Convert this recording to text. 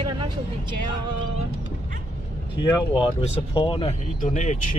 Thiab uas โดยเฉพาะ na, ib tug nej tshia.